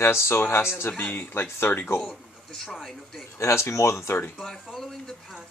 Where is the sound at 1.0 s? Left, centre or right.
Left.